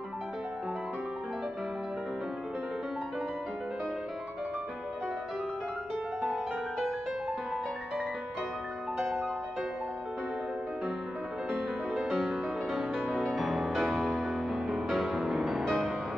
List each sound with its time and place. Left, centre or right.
11.9 s music: centre